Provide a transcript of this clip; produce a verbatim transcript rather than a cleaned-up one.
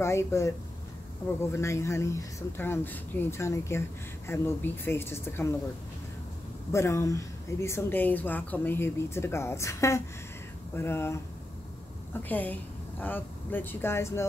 Right, but I work overnight, honey. Sometimes you ain't trying to get have no beat face just to come to work. But um, maybe some days where I come in here beat to the gods. But uh, okay, I'll let you guys know.